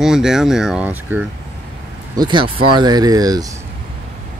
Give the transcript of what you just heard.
Going down there, Oscar. Look how far that is.